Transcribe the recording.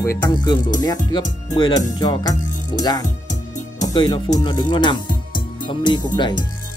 Với tăng cường độ nét gấp 10 lần cho các bộ dàn. Nó cây, nó phun, nó đứng, nó nằm, âm ly cục đẩy.